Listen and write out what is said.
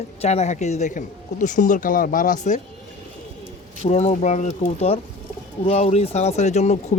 China খাকি, এই যে দেখেন কত সুন্দর কালার বার আছে, পুরনো ব্লাডের কবুতর, উড়াউড়ি সারাসারির জন্য খুবই।